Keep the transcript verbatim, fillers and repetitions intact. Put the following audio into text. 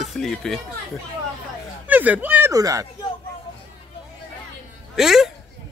Sleepy. Listen, why you do that? Eh?